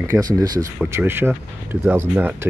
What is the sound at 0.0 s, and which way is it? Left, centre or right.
Speech, centre.